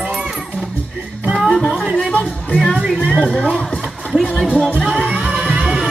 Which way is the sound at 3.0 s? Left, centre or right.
Centre.